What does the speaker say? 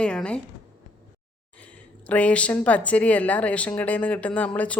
ആണേ. Ration പച്ചരിയല്ല, ration കടയിൽ നിന്ന് കിട്ടുന്ന നമ്മൾ.